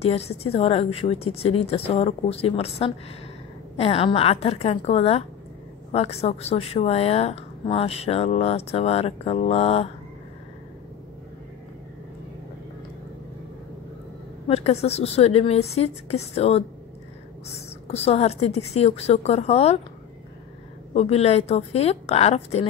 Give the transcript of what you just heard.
Diyaarsatid, hore aga shubatid saliid asoo hore kuusii marsan ama catarkan ka wadaa. Waa kasoo kusoo shubayaa. Maasha Allah, tabaaraka Allah. Marka saas usoo dhameysid, kasta oo kusoo hartay digsiga kusoo kor hool. Wabilaahi towfiiq. Carafta.